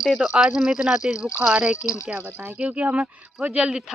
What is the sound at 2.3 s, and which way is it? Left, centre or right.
Speech, right.